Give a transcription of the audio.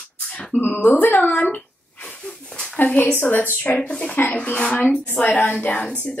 Moving on. Okay, so let's try to put the canopy on. Slide on down to the